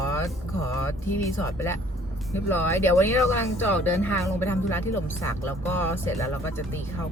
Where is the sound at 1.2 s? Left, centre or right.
Centre.